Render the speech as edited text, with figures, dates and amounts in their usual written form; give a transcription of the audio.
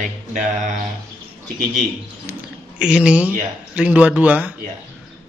Lekda Cikijing. Ini Iya. Ring 22. Iya.